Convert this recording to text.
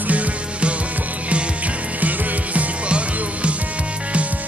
Sera fanno chiudere il sipario.